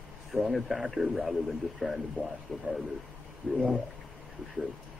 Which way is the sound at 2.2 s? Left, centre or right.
Left.